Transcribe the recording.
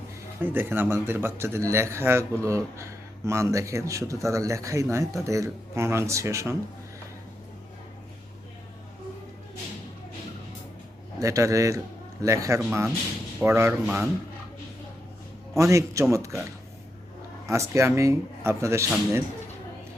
এই দেখেন আমাদের বাচ্চাদের লেখাগুলোর মান দেখেন, শুধু তারা লেখাই নয়, তাদের প্রনাউন্সিয়েশন, লেটারের লেখার মান, পড়ার মান অনেক চমৎকার। আজকে আমি আপনাদের সামনে।